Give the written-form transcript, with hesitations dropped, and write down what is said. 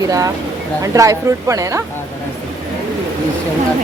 जिरा आणि ड्रायफ्रूट पण आहे ना? हा, जरा.